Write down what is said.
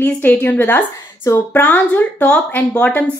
Please stay tuned with us. So Pranjul top and bottom.